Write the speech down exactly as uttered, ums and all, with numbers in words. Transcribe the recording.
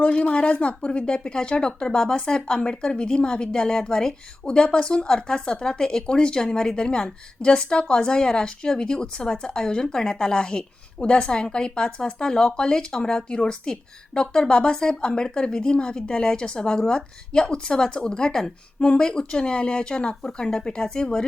तुकडोजी महाराज नागपूर विद्यापीठाच्या डॉक्टर बाबासाहेब आंबेडकर विधी महाविद्यालयाद्वारे उद्यापासून अर्थात सतरा ते एकोणीस जानेवारी दरम्यान जस्टा कॉझा या राष्ट्रीय विधी उत्सवाचं आयोजन करण्यात आलं आहे. उद्या सायंकाळी पाच वाजता law college, Amravati road स्थित डॉक्टर बाबासाहेब आंबेडकर विधी महाविद्यालयाच्या सभागृहात या उत्सवाचं उद्घाटन मुंबई उच्च न्यायालयाच्या नागपूर खंडपीठाचे वरिष्ठ.